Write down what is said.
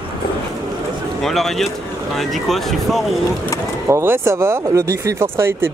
Bon alors Elliot, on a dit quoi? Je suis fort ou? En vrai ça va, le big flip first try était